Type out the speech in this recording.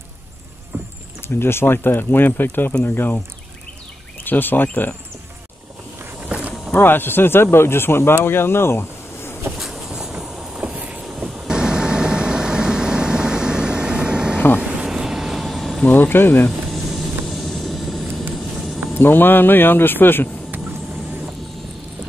And just like that, wind picked up and they're gone. Just like that. All right, so since that boat just went by, we got another one. Huh. Well, okay then. Don't mind me, I'm just fishing.